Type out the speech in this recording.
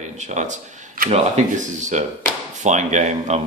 Charts. You know, I think this is a fine game.